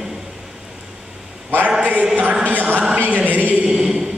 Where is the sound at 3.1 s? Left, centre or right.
Right.